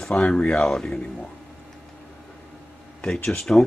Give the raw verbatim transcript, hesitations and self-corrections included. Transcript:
Define reality anymore. They just don't.